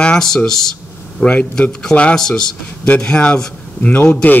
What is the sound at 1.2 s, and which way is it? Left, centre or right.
Speech, left.